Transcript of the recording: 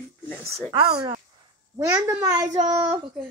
No, 6. I don't know. Randomizer. Okay.